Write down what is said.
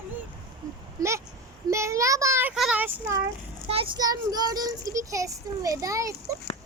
Merhaba arkadaşlar. Saçlarımı gördüğünüz gibi kestim, veda ettim.